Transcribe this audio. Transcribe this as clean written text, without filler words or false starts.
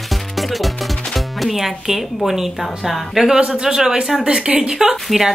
Madre mía, qué bonita, o sea, creo que vosotros lo veis antes que yo. Mirad.